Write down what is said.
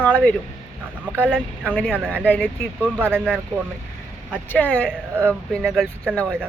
നാളെ വരും. നമുക്കെല്ലാം അങ്ങനെയാണ്. എന്റെ അനിയത്തി ഇപ്പോഴും പറയുന്ന എനിക്ക് ഓർമ്മ, അച്ഛൻ പിന്നെ ഗൾഫിൽ തന്നെ പോയതാണ്.